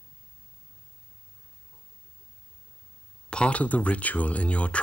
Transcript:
Part of the ritual in your